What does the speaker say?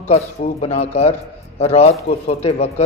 का सफूफ बनाकर रात को सोते वक्त।